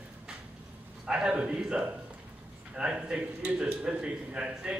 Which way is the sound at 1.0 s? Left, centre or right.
Centre.